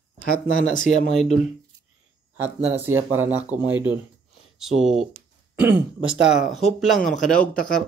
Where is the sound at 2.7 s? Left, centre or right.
Centre.